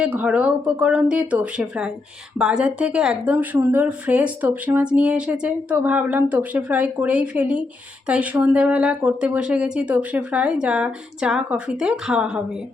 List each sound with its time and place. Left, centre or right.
0.0 s speech: centre